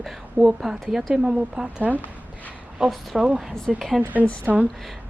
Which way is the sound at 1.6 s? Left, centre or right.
Right.